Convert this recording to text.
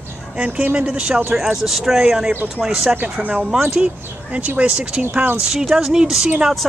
and came into the shelter as a stray on April 22nd from El Monte, and she weighs 16 pounds. She does need to see an outside